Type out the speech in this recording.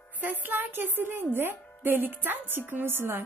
Sesler kesilince delikten çıkmışlar.